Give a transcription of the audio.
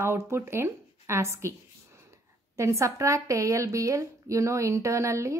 Output in ASCII. Then subtract ALBL, you know internally